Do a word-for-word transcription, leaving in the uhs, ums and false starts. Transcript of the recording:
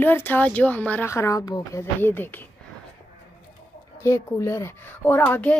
Cooler था जो हमारा ख़राब हो गया था, ये देखें ये कूलर है। और आगे।